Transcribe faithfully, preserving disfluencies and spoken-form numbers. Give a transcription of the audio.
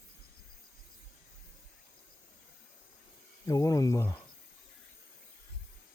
요거는 뭐.